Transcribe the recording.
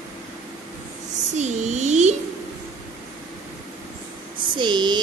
C.